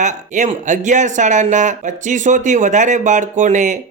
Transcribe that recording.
એમ 11 શાળાના 2500થી વધારે બાળકોને.